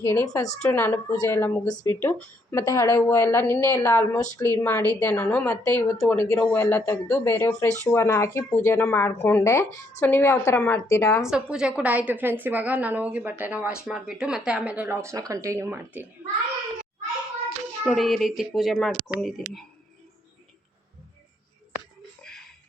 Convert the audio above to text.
ಹೇಳಿ ಫಸ್ಟು ನಾನು ಪೂಜೆ ಎಲ್ಲ ಮುಗಿಸ್ಬಿಟ್ಟು ಮತ್ತು ಹಳೆ ಹೂವು ಎಲ್ಲ ನಿನ್ನೆ ಎಲ್ಲ ಆಲ್ಮೋಸ್ಟ್ ಕ್ಲೀನ್ ಮಾಡಿದ್ದೆ ನಾನು. ಮತ್ತು ಇವತ್ತು ಒಣಗಿರೋ ಹೂವು ಎಲ್ಲ ತೆಗೆದು ಬೇರೆ ಫ್ರೆಶ್ ಹೂವನ ಹಾಕಿ ಪೂಜೆನ ಮಾಡಿಕೊಂಡೆ. ಸೊ ನೀವು ಯಾವ ಥರ ಮಾಡ್ತೀರಾ? ಸೊ ಪೂಜೆ ಕೂಡ ಆಯಿತು ಫ್ರೆಂಡ್ಸ್. ಇವಾಗ ನಾನು ಹೋಗಿ ಬಟ್ಟೆನ ವಾಶ್ ಮಾಡಿಬಿಟ್ಟು ಮತ್ತು ಆಮೇಲೆ ವ್ಲಾಗ್ಸ್ನ ಕಂಟಿನ್ಯೂ ಮಾಡ್ತೀನಿ. ನೋಡಿ, ಈ ರೀತಿ ಪೂಜೆ ಮಾಡ್ಕೊಂಡಿದ್ದೀನಿ.